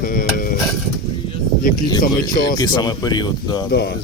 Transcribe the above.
Який саме час. Який саме період, да. Да.